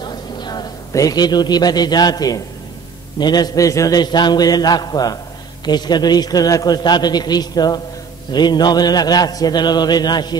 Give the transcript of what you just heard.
Perché tutti i battezzati nell'aspersione del sangue e dell'acqua che scaturiscono dal costato di Cristo rinnovano la grazia della loro rinascita.